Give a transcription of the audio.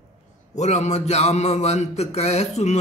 और हम जामवंत कह सुन।